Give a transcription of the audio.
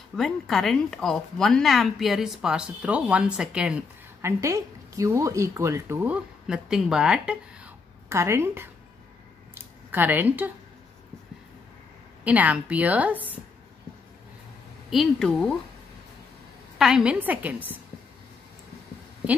When current of 1 ampere is passed through 1 second, అంటే Q equal to nothing but current in amperes into time in seconds.